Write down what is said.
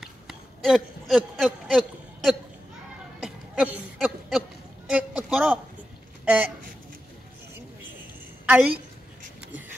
E kɔrɔ, ayi.